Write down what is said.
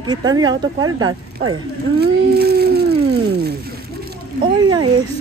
Aqui tá em alta qualidade. Olha. Olha esse.